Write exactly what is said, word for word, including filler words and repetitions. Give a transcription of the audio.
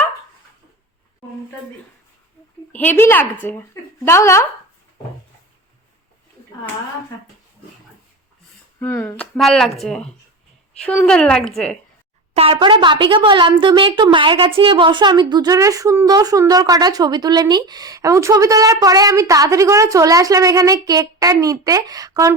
Heavy লাগছে, দাও দাও। হুম, ভাল লাগছে, সুন্দর লাগছে। তারপরে বাপিকে বললাম তুমি একটু মায়ের কাছে গিয়ে বসো, আমি দুজনের সুন্দর সুন্দর কটা ছবি তুলে নিই। এবং ছবি তোলার পরে আমি তাড়াতাড়ি করে চলে আসলাম এখানে কেকটা নিতে, কারণ।